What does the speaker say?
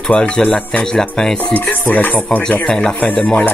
Toile, je l'atteins, je la peins. Si tu pourrais comprendre, j'atteins la fin de mon.